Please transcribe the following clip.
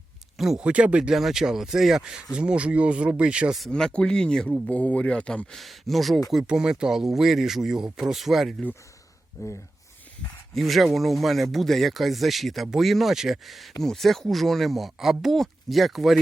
Ну, хоча б для начала. Це я зможу його зробити зараз на коліні, грубо говоря, там ножовкою по металу, виріжу його, просвердлю. І вже воно в мене буде якась защита. Бо иначе, ну, це хужого нема. Або, як варіант,